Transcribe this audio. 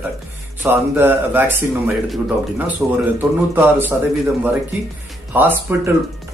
So அந்த vaccine நம்ம எடுத்துக்கிட்டோம் அப்படின்னா ஸோ ஒரு 96% வரைக்கும் ஹாஸ்பிட்டல்.